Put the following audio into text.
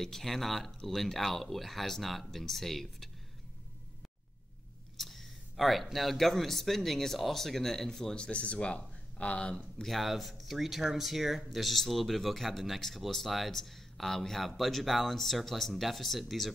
They cannot lend out what has not been saved. All right, now government spending is also going to influence this as well. We have three terms here. There's just a little bit of vocab in the next couple of slides. We have budget balance, surplus, and deficit. These are